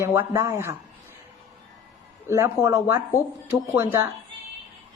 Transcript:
ยังวัดได้ค่ะ แล้วพอเราวัดปุ๊บทุกคนจะ